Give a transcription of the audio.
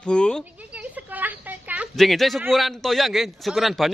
Bu. Niki keng sekolah TK. Jeng jeng syukuran toya nggih, syukuran banyu.